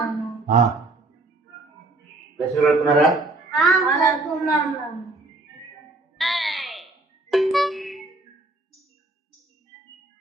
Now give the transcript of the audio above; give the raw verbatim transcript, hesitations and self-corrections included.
ఆ. దశలు కడుక్కున్నారా? కడుక్కున్నాం.